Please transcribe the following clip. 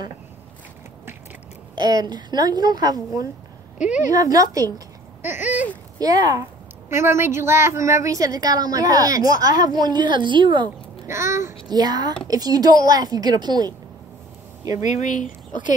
And no, you don't have one. You have nothing. Mm-mm. Yeah. Remember I made you laugh. Remember you said it got on my pants. One, I have one. You have zero. Yeah. If you don't laugh, you get a point. Your Riri. Okay.